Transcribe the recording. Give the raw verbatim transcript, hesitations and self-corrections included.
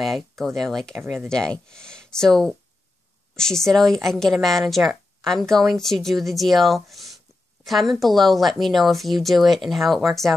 I go there like every other day. So she said, oh, I can get a manager. I'm going to do the deal. Comment below. Let me know if you do it and how it works out.